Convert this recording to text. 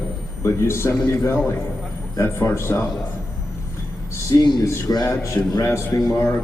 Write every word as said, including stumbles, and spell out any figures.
But Yosemite Valley, that far south. Seeing the scratch and rasping mark.